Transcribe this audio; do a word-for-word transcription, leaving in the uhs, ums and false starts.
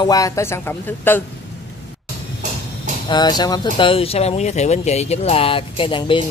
Qua tới sản phẩm thứ tư. À, sản phẩm thứ tư shop em muốn giới thiệu với anh chị chính là cây đèn pin.